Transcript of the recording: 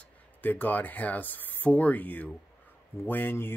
that God has for you when